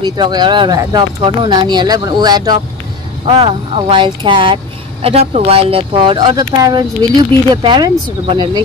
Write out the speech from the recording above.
भित्रको एउटा एडप्ट गर्नु नानीहरूलाई भने, ऊ adopt a wild cat, adopt a wild leopard, other parents, will you be the parents भनेर।